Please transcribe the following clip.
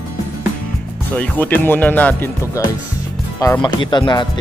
So ikutin muna natin to guys para makita natin.